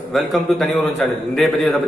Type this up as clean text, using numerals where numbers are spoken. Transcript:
Welcome to தனி ஒருவன் channel. இன்றைய பதிவு எதை பத்தி